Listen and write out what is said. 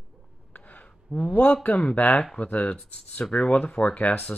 Welcome back with a severe weather forecast.